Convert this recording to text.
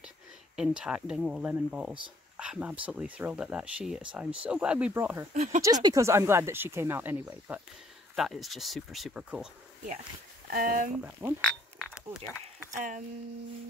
Intact Dingwall lemon bottles. I'm absolutely thrilled at that. She is. I'm so glad we brought her. Just because I'm glad that she came out anyway, but that is just super, super cool. Yeah. So got that one. Oh dear.